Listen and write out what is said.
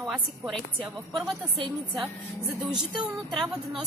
LASIK корекция, в първата седмица задължително трябва да